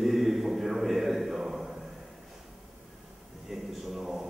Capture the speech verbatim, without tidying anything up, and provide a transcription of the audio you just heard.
Con pieno merito, niente, sono.